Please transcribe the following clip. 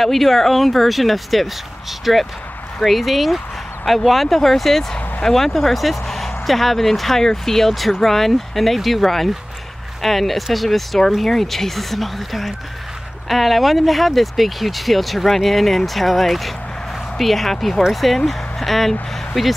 We do our own version of strip grazing. I want the horses to have an entire field to run, and they do run. And especially with Storm here, he chases them all the time. And I want them to have this big, huge field to run in and to like be a happy horse in. And we just